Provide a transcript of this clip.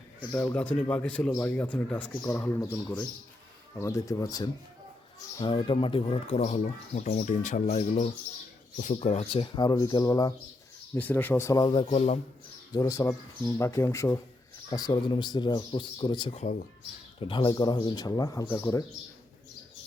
এটা গাঁথুনি বাকি ছিল, বাকি গাঁথুনিটা আজকে করা হলো নতুন করে, আপনারা দেখতে পাচ্ছেন। ওটা মাটি ভরাট করা হলো মোটামুটি ইনশাল্লাহ। এগুলো প্রস্তুত করা হচ্ছে। আরও বিকেলবেলা মিস্ত্রিরা সহ সালাদ আদায় করলাম, জোরে সালাদ বাকি অংশ কাজ করার জন্য মিস্ত্রিরা প্রস্তুত করেছে। ঢালাই করা হবে ইনশাল্লাহ হালকা করে।